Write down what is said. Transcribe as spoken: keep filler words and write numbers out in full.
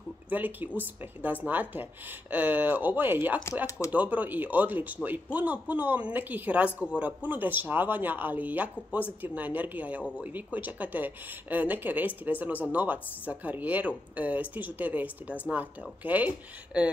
veliki uspeh, da znate. E, ovo je jako, jako dobro i odlično i puno, puno nekih razgovora, puno dešavanja, ali jako pozitivna energija je ovo. I vi koji čekate e, neke vesti vezano za novac, za karijeru, e, stižu te vesti, da znate, ok? E,